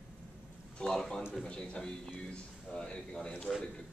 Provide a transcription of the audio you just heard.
It's a lot of fun. Pretty much anytime you use anything on Android, it could